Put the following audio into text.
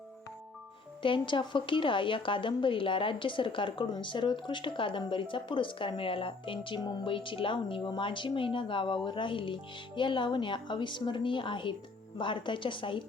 त्यांच्या फकीरा या कादंबरीला राज्य सरकारकडून सर्वोत्कृष्ट कादंबरीचा पुरस्कार मिळाला. त्यांची मुंबईची लावणी व माझी मैना गावावर राहिली या लावण्या अविस्मरणीय आहेत. भारताच्या साहित्य.